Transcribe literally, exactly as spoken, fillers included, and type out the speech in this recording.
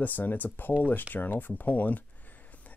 It's a Polish journal from Poland.